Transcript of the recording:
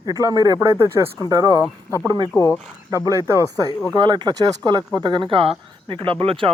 ఇట్లా మీరు ఎప్పుడైతే చేసుకుంటారో అప్పుడు మీకు డబ్బులు అయితే వస్తాయి. ఒకవేళ ఇట్లా చేసుకోలేకపోతే కనుక మీకు డబ్బులు వచ్చే